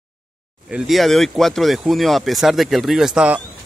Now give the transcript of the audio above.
El día de hoy, 4 de junio, a pesar de que el río está